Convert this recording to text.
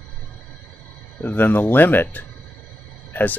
Then the limit as